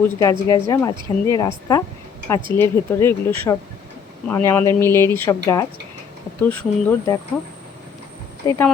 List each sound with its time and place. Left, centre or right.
0.0 s speech: centre
8.4 s speech: centre